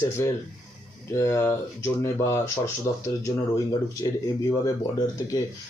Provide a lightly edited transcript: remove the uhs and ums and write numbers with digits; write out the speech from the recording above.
এর জন্যে বা স্বরাষ্ট্র দপ্তরের জন্য রোহিঙ্গা ঢুকছে, এভাবে বর্ডার থেকে।